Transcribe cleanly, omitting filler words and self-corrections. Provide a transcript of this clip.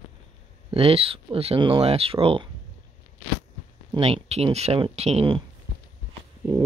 This was in the last roll. 1917.